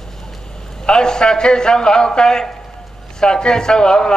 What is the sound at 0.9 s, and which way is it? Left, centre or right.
A man's voice, centre.